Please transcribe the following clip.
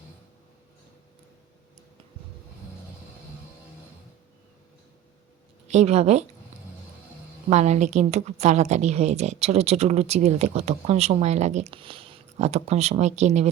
এইভাবে বানালে কিন্তু খুব তাড়াতাড়ি হয়ে যায়। ছোটো ছোটো লুচি বেলতে কতক্ষণ সময় লাগে, অতক্ষণ সময় কে নেবে।